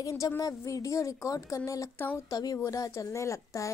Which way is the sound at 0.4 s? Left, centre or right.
Left.